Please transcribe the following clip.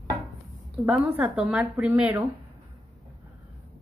Vamos a tomar primero.